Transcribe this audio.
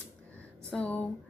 So